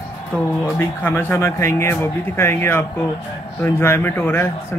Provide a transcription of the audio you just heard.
तो अभी खाना शाना खाएंगे, वो भी दिखाएंगे आपको। तो एंजॉयमेंट हो रहा है।